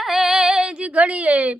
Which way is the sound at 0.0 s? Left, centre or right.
Centre.